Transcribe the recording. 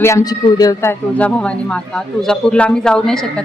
आमची कुलदेवता आहे तुळजाभवानी माता. तुळजापूरला आम्ही जाऊ नाही शकत.